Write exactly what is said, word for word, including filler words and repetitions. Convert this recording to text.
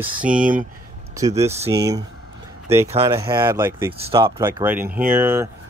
Seam to this seam. They kind of had like, they stopped like right in here.